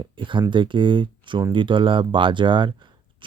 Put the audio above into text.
এখান থেকে চণ্ডীতলা বাজার।